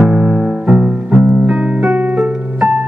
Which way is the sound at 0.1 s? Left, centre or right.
Right.